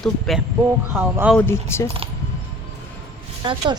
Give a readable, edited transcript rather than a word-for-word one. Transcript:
তো ব্যাপক হাওয়াও দিচ্ছে। এত।